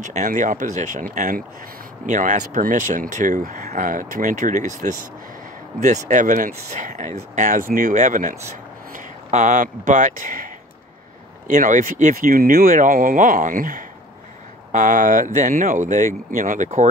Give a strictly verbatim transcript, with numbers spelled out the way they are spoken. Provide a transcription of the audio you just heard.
And the opposition, and you know, ask permission to uh, to introduce this this evidence as, as new evidence. Uh, but you know, if if you knew it all along, uh, then no, the you know the court.